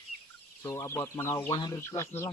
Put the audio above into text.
So about mga 100 plus na lang.